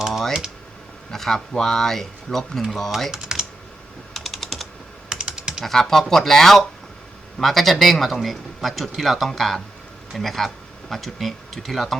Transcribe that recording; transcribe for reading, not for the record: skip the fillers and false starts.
100นะครับ y -100นะครับ พอกดแล้ว มันก็จะเด้งมาตรงนี้ มาจุดที่เราต้องการ เห็นไหมครับ มาจุดนี้ จุดที่เราต้อง